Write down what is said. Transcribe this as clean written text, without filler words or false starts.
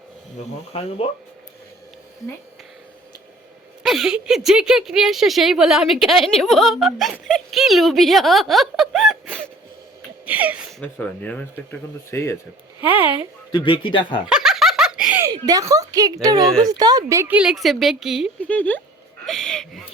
যখন খাই নেবো। যে কেক নিয়ে এসে সেই বলে আমি খাই নেব। কি লুবিয়া। না, নিরামিষ কেকটা কিন্তু সেই আছে। হ্যাঁ। তুই বেকিটা খা। দেখো কেকটার অবস্থা, বেকি লেগছে বেকি।